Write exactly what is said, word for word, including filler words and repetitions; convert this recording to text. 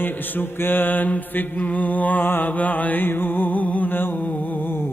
شو كان في دموع بعيونه.